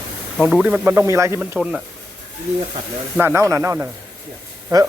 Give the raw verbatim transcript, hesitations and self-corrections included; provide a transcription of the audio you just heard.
ลองดูดิมันมันต้องมีอะไรที่มันชนอ่ะ นี่ก็ขัดแล้วนะ หน้าเน่าหน้าเน่าน่ะเออ